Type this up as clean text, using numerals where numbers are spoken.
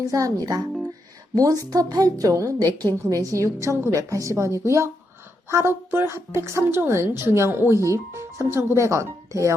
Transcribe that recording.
행사합니다. 몬스터 8종 4캔 구매 시 6,980원이고요. 화롯불 핫팩 3종은 중형 5입 3,900원, 대형